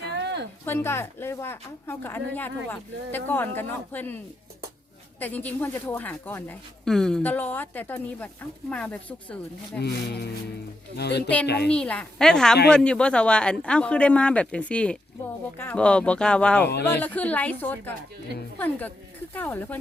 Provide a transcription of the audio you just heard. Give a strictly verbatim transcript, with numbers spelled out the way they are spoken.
เพิ่นก็เลยว่าเอ้าเฮาก็อนุญาตเพราะว่า แต่ก่อนก็เนาะเพิ่นแต่จริง ๆ เพิ่นจะโทรหาก่อนได้ อืม ตลอดแต่ตอนนี้แบบเอ้ามาแบบสุกเสริญแค่แบบ อื นี้ ม ตื่นเต้นมองนี่ล่ะ ได้ถามเพิ่นอยู่บ่สว่าอันอ้าวคือได้มาแบบจังซี่ บ่บ่กล้า บ่บ่กล้าเว้า ว่าแล้วขึ้นไลฟ์สดก็เพิ่นก็คือเก่าแล้วเพิ่น